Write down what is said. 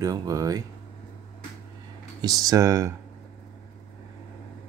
Đương với x.